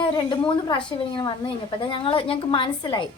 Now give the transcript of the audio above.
2-3 പ്രാവശ്യം ഇവനിങ്ങനെ വന്നു കഴിഞ്ഞപ്പോൾ ഞങ്ങൾക്ക് മനസ്സിലായി.